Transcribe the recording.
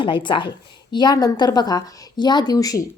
घालायचं आहे. यानंतर बघा, या दिवशी.